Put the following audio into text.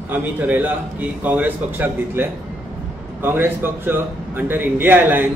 आमी थरयला की काँग्रेस पक्षाक दितले. काँग्रेस पक्ष under India alliance.